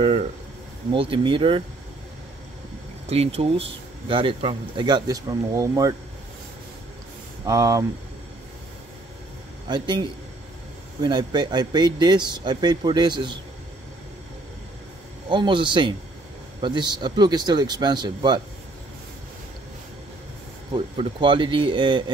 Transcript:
Multimeter, clean tools. I got this from Walmart. I think when I paid for this is almost the same, but this Fluke is still expensive, but for the quality.